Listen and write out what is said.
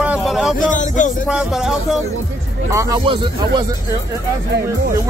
Surprised by the outcome? Were you surprised by the outcome? I wasn't. It